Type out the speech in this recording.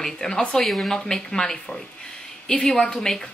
it, and also you will not make money for it. If you want to make